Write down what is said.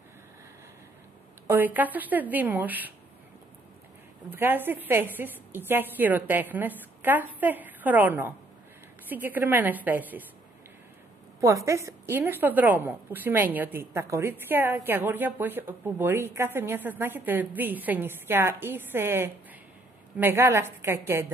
Ο εκάστοτε δήμος βγάζει θέσεις για χειροτέχνες κάθε χρόνο, συγκεκριμένες θέσεις, που αυτές είναι στο δρόμο, που σημαίνει ότι τα κορίτσια και αγόρια που μπορεί κάθε μια σας να έχετε δει σε νησιά ή σε μεγάλα αστικά κέντρα.